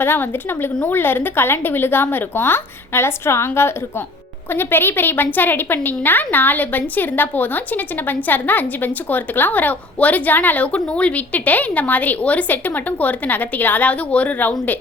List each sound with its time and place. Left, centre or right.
0.0 s a woman's voice: left